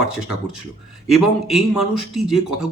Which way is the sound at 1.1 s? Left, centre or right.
Centre.